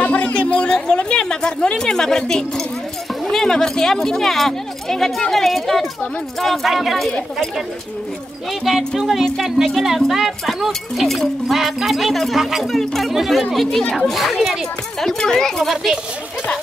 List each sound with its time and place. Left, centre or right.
0.0 s a sound: left; by 2.6 s centre
3.3 s speech: centre
8.6 s speech: centre
13.7 s speech: centre
13.9 s speech: centre
15.7 s a child's voice: centre